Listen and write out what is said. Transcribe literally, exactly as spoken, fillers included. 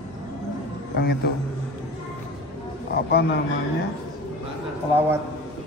Yang itu apa namanya? Pelawat.